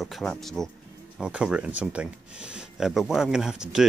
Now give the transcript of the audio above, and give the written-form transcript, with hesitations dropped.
Collapsible. I'll cover it in something. But what I'm going to have to do